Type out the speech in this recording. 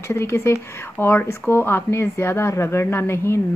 अच्छे तरीके से, और इसको आपने ज़्यादा रगड़ना नहीं।